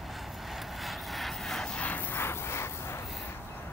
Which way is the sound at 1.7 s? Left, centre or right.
Left.